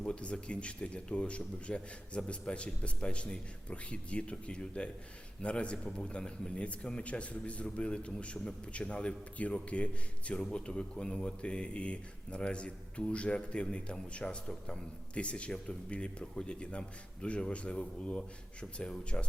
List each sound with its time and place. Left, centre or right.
0.0 s a man's voice: left